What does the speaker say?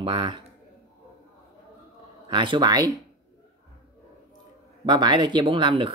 3. Số 7. 37 ta chia 45 được.